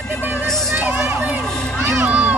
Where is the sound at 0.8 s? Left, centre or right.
Right.